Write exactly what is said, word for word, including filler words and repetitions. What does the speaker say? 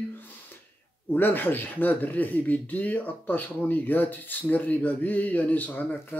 ولا الحاج حماد الريحي بيدي الطاشروني قاتي تسني الربابي يعني صغانا.